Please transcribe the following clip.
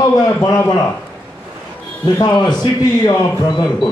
हुआ है बड़ा बड़ा लिखा हुआ city of brotherhood.